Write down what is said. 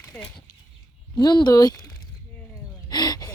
নুন্দুই।